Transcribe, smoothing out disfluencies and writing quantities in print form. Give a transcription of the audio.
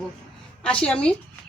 আসি আমি।